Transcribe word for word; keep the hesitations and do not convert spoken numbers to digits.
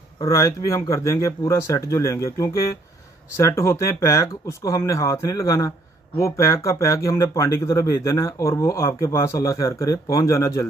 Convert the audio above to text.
रियायत भी हम कर देंगे पूरा सेट जो लेंगे, क्योंकि सेट होते हैं पैक, उसको हमने हाथ नहीं लगाना, वो पैक का पैक ही हमने पांडी की तरफ भेज देना है और वो आपके पास अल्लाह खैर करे पहुंच जाना जल्दी।